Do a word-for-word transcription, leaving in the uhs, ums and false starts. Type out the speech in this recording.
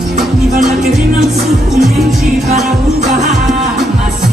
Nibalakirina usiku mwinji para uvaha.